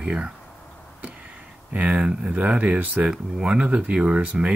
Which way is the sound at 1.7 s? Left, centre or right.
Right.